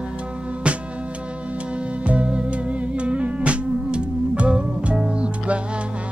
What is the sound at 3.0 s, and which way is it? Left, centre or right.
Music, right.